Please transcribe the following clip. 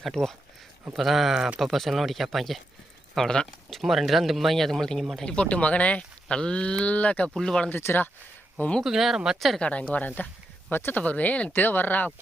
காட்டுவோம். அப்போ தான் அப்பப்போ சொன்ன அப்படி கேட்பாங்க. அவ்வளோதான், சும்மா ரெண்டு தான் திம்பாங்க, அது மாதிரி திங்க மாட்டாங்க. போட்டு மகனே நல்லா புல் வளர்ந்துச்சுடா. உன் மூக்குக்கு நேரம் மச்சம் இருக்காடா, இங்கே வாடா. இந்த மச்சத்தை வருவேன் எனக்கு தேவை வர்றா.